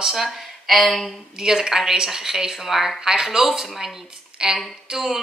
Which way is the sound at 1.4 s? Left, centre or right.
Centre.